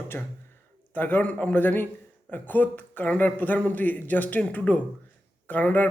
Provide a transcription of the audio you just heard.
চর্চা। তার কারণ আমরা জানি, খোদ কানাডার প্রধানমন্ত্রী জাস্টিন ট্রুডো কানাডার।